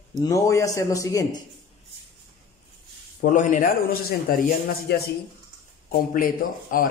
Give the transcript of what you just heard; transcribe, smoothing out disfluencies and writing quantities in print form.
No voy a hacer lo siguiente. Por lo general uno se sentaría en una silla así, completo,